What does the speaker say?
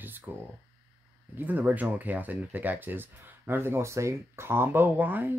Is cool. Even the original Chaos Engine pickaxes. Another thing I'll say, combo-wise,